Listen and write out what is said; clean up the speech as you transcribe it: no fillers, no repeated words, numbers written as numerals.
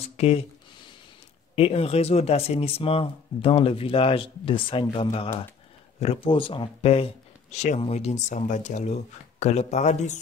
Mosquée et un réseau d'assainissement dans le village de Sagne Bambara. Repose en paix, cher Mouhidine Samba Diallo, que le paradis.